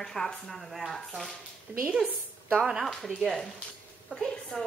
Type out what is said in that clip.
Countertops, none of that. So the meat is thawing out pretty good. Okay, so